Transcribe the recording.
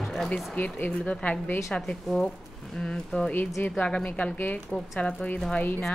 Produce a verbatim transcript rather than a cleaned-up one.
Biscuit এগুলো তো থাকবেই, সাথে কোক। তো ঈদ যেহেতু আগামীকালকে, কোক ছাড়া তো ঈদ হয়ই না।